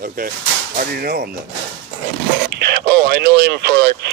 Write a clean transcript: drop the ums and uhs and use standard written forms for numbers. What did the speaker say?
Okay. How do you know him then? Oh, I know him for like